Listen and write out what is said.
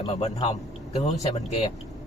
Mà bên hông cái hướng xe bên kia.